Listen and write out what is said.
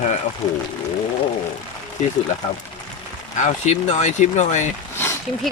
ฮะโอ้โห ที่สุดแล้วครับ เอาชิมหน่อยชิมหน่อย ชิมพริก